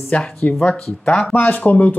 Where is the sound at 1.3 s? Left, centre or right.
Left.